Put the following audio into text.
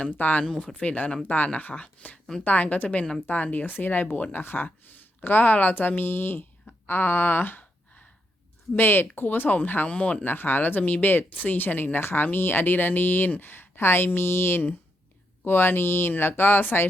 น้ำตาลหมู่ฟอสเฟตและน้ำตาลนะคะ น้ำตาลก็จะเป็นน้ำตาลดีออกซีไรโบสนะคะ แล้วก็เราจะมี เบสคู่ผสมทั้งหมดนะคะ เราจะมีเบส4ชนิดนะคะ มีอะดีนาลีน ไทมีน กัวนีน แล้วก็ไซ